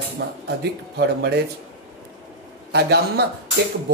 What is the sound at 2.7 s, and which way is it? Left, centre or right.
Speech, right.